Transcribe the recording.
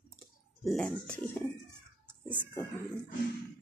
Lengthy है, इसको हम।